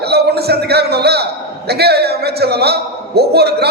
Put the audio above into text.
எல்லாம் ஒண்ணு சேர்ந்து கேட்கணும்ல. எங்க மேய்ச்சல் ஒவ்வொரு.